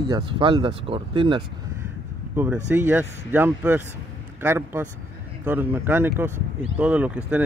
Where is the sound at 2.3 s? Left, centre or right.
Centre.